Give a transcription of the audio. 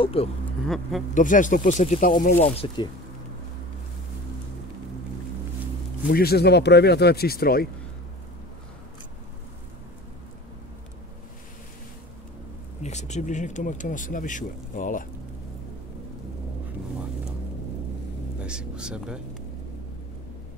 Vstoupil. Dobře, vstoupil jsem ti tam, omlouvám se ti. Můžeš se znova projevit na tenhle přístroj? Nech se přibližně k tomu, jak to se navyšuje. No ale. Daj si ku sebe.